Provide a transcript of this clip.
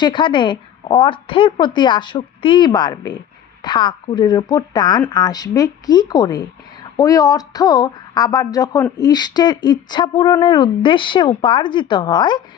সেখানে অর্থের প্রতি আসক্তিই বাড়বে, ঠাকুরের ওপর টান আসবে কি করে? ওই অর্থ আবার যখন ইষ্টের ইচ্ছা পূরণের উদ্দেশ্যে উপার্জিত হয়,